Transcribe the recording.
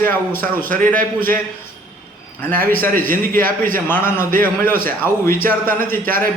આવું સારું શરીર આપ્યું છે અને આવી સારી જિંદગી આપી છે, માણસનો દેહ મળ્યો છે, આવું વિચારતા નથી ત્યારે.